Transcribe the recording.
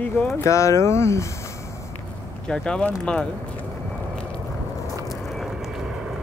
Claro. Que acaban mal.